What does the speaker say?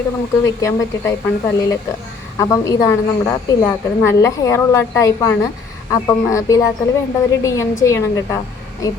നമുക്ക് വെക്കാൻ പറ്റിയ ടൈപ്പാണ് തലയിലൊക്കെ. അപ്പം ഇതാണ് നമ്മുടെ പിലാക്കൽ. നല്ല ഹെയർ ഉള്ള ടൈപ്പാണ്. അപ്പം പിലാക്കൽ വേണ്ടവർ DM ചെയ്യണം കേട്ടോ.